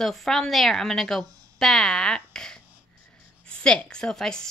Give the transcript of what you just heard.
So from there, I'm going to go back 6. So if I